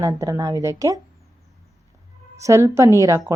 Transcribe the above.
ನಂತರ ನಾವು ಇದಕ್ಕೆ ಸ್ವಲ್ಪ ನೀರು ಹಾಕ್ಕೊಂಡು.